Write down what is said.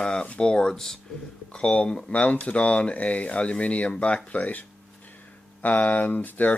boards come mounted on a aluminium backplate, and they're